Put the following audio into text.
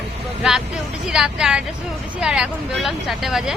রাত্রে উঠেছি, রাত্রে 2:30টার সময় উঠেছি, আর এখন বেরোলাম 4টে বাজে।